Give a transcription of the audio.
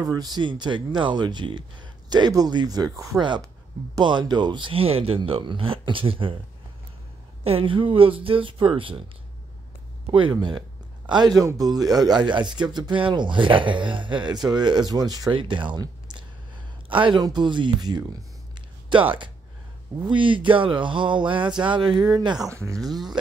Never seen technology. They believe the crap Bondo's handing them. And who is this person? Wait a minute. I don't believe... I skipped the panel. So it's one straight down. I don't believe you. Doc, we gotta haul ass out of here now.